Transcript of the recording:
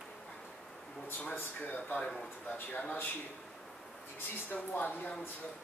Mulțumesc tare mult, Daciana, și există o alianță.